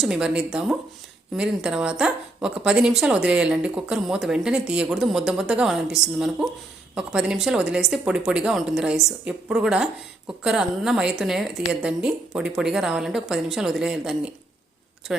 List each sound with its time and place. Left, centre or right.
0.0 s speech: centre